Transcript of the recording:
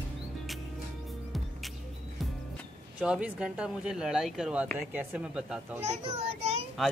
24 घंटा मुझे लड़ाई करवाता है, कैसे मैं बताता हूँ देखो।